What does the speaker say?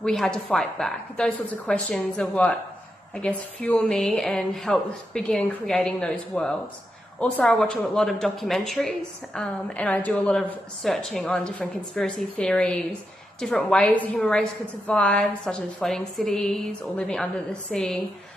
We had to fight back? Those sorts of questions are what, I guess, fuel me and help begin creating those worlds. Also, I watch a lot of documentaries, and I do a lot of searching on different conspiracy theories, different ways the human race could survive, such as floating cities or living under the sea.